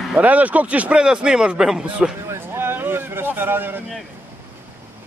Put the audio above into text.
Pa ne znaš kog ćeš pre da snimaš, bemu sve. Šta radi?